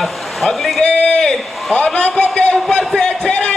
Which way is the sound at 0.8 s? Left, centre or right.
Centre.